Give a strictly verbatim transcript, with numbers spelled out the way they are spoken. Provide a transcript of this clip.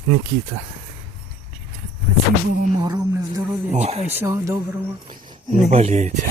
Никита. Спасибо вам огромное, здоров'ячка і всього доброго. Не болейте.